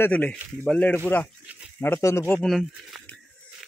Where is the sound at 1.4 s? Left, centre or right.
Centre.